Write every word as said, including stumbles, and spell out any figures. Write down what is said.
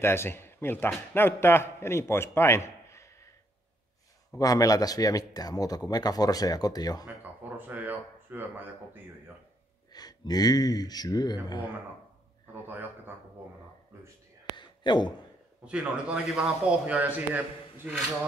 Pitäisi, miltä näyttää ja niin poispäin. Onkohan meillä tässä vielä mitään muuta kuin Megaforce ja kotio? Megaforce ja syömään ja kotio. Ja, niin, syömään. Ja huomenna, katsotaan, jatketaanko huomenna lystiä. Joo. Mut siinä on nyt ainakin vähän pohjaa ja siihen, siihen saa.